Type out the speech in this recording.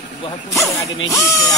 Buah aku dia ada magic sikit.